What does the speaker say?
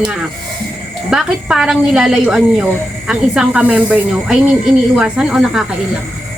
Na, bakit parang nilalayuan nyo ang isang ka-member nyo? I mean, iniiwasan o nakakailang?